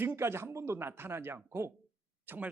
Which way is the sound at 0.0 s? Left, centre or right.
Right.